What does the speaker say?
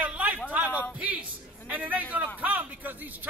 A lifetime of peace, and it ain't gonna come because these